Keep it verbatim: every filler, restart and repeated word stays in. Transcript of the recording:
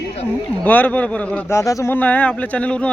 बरं बरं बरं बरं दादाचं म्हणणं आहे आपल्या चॅनलवरून.